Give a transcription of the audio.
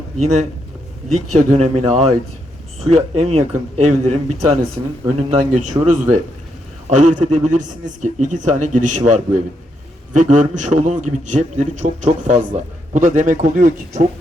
Yine Likya dönemine ait suya en yakın evlerin bir tanesinin önünden geçiyoruz ve ayırt edebilirsiniz ki iki tane girişi var bu evin. Ve görmüş olduğunuz gibi cepleri çok çok fazla. Bu da demek oluyor ki çok